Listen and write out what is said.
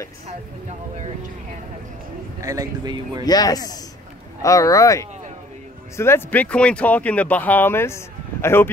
I like the way you work. Yes. All right. So that's Bitcoin Talk in the Bahamas. I hope you